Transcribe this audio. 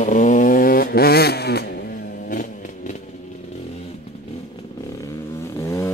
(no speech)